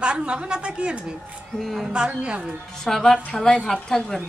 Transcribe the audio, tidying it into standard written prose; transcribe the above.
বারুন হবে না তা কি হবে? বারুনই হবে। সবার থালায় ভাত থাকবে না।